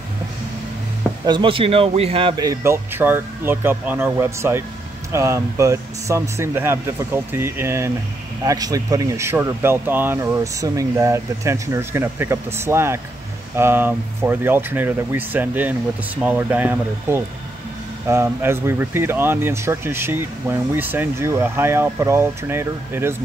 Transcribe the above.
As most of you know, we have a belt chart lookup on our website, but some seem to have difficulty in actually putting a shorter belt on or assuming that the tensioner is going to pick up the slack for the alternator that we send in with a smaller diameter pulley. As we repeat on the instruction sheet, when we send you a high output alternator, it is